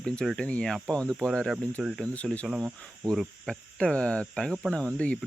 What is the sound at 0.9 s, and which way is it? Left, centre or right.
Speech, centre.